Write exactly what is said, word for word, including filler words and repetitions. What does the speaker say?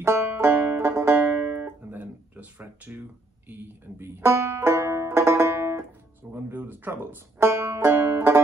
And then just fret two, E and B. So we're going to do the trebles.